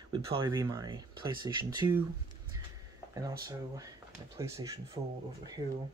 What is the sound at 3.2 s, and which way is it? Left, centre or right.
Speech, centre.